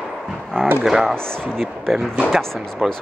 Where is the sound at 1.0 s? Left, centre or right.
Centre.